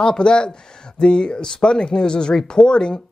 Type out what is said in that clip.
Top of that, the Sputnik News is reporting.